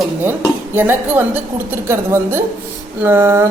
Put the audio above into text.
சொன்னேன். எனக்கு வந்து கொடுத்துருக்கிறது வந்து.